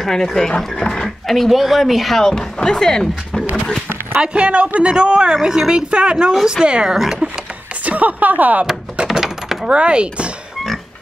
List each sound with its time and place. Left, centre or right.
0.0 s speech: centre
0.7 s speech: left
1.0 s speech: centre
2.2 s speech: centre
4.2 s speech: right
5.3 s speech: centre
7.8 s speech: right
9.0 s a sound: centre
9.7 s speech: right